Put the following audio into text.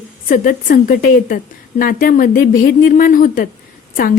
सतत संकटे येतात, नात्यामध्ये भेद निर्माण होतात. चांगले.